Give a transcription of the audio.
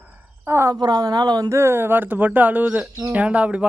அப்புறம் அதனால் வந்து வருத்தப்பட்டு அழுவுது, ஏன்டா அப்படி.